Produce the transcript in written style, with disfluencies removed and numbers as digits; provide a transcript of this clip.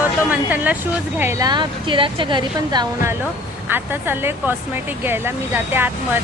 तो मंथनला शूज घ्यायला, चिरागच्या घरी पण जाऊन आलो. आता चालले कॉस्मेटिक घ्यायला. मी जाते आतमध्ये.